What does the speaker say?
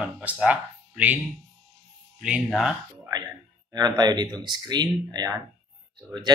Basta plain na. So, ayan. Meron tayo ditong screen. Ayan. So, dyan.